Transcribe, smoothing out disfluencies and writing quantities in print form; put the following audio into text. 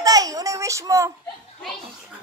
Tay, ano yung wish mo?